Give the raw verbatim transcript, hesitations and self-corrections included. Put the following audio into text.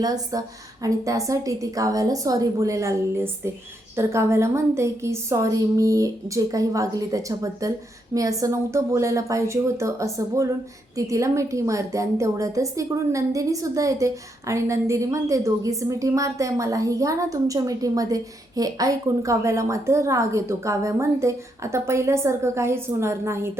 असतं आणि त्यासाठी ती काव्याला सॉरी बोलायला आलेली असते. तर काव्याला म्हणते की सॉरी, मी जे काही वागले त्याच्याबद्दल, मी असं नव्हतं बोलायला पाहिजे होतं. असं बोलून ती तिला मिठी मारते आणि तेवढ्यातच तिकडून नंदिनीसुद्धा येते आणि नंदिनी म्हणते, दोघीच मिठी मारताय, मलाही घ्या ना तुमच्या मिठीमध्ये. हे ऐकून काव्याला मात्र राग येतो. काव्या म्हणते, आता पहिल्यासारखं काहीच होणार नाही.